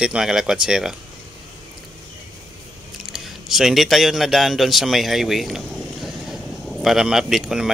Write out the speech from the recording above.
Mga kalakwatsero. So hindi tayo nadaan doon sa may highway, no? Para ma-update ko naman.